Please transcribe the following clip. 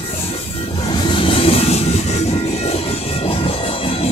(no speech)